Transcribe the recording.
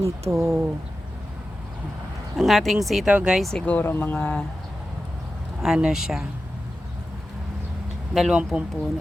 Ito. Ang ating sitaw, guys, siguro mga ano siya, 20 puno.